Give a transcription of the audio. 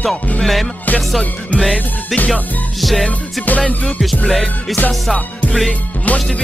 Temps même, personne m'aide, des gains j'aime, c'est pour la NPE que je plaide, et ça, ça plaît. Moi je.